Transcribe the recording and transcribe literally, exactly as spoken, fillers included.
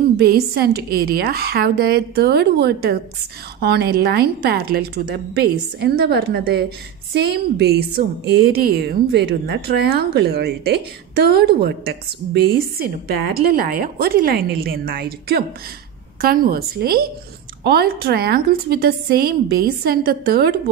Base and area have the third vertex on a line parallel to the base. എന്താ പറഞ്ഞത്? Same ബേസും ഏരിയയും വരുന്ന ട്രയാങ്കിളുകളുടെ third vertex ബേസിന് പാരലായ ഒരു ലൈനിൽ നിന്നായിരിക്കും. Conversely, all triangles with the same base and the third.